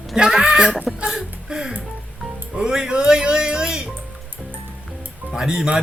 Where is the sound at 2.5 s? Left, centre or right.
Centre.